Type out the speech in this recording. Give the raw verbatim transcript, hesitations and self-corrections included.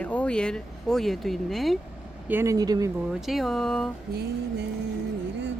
어, 얘, 어, 얘도 있네. 얘는 이름이 뭐지요? 얘는 이름.